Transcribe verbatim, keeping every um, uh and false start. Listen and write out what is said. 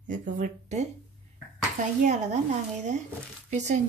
இதுக்கு விட்டு கையால் தான் நாங்கள் இதை பிசைஞ்சு.